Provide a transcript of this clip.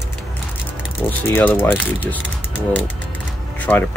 We'll see. Otherwise, we just will try to